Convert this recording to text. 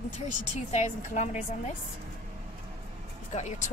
32,000 kilometers on this. You've got your